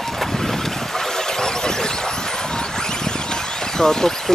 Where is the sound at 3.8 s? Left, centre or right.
Left.